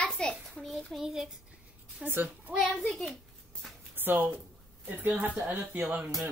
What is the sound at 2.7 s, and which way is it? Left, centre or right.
Speech, centre.